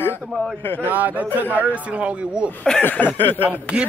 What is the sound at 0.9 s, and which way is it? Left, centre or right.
Speech, right.